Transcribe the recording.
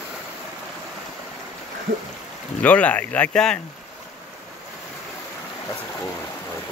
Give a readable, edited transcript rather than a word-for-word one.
Lola, you like that? That's a cool one.